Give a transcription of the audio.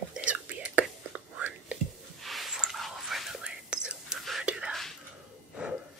This would be a good one for all over the lid, so I'm gonna do that.